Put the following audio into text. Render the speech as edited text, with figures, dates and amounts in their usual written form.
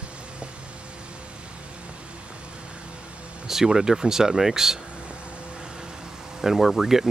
See what a difference that makes. And where we're getting